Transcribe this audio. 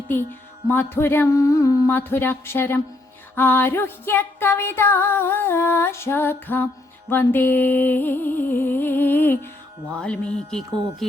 മധുരം മധുരാക്ഷരം ആരുഹ്യ കവിതാശാഖാം വന്ദേ വാൽമീകി.